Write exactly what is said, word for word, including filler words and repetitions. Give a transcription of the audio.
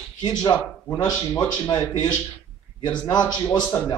Hidžra u našim očima je teška, jer znači ostavljanje.